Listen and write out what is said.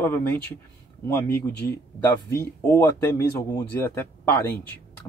Provavelmente um amigo de Davi ou até mesmo, alguns vão dizer, até parente.